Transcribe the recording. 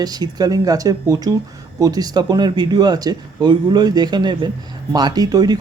শীতকালীন গাছের প্রচুর প্রতিস্থাপনের ভিডিও আছে, ওইগুলোই দেখে নেবেন। মাটি তৈরি।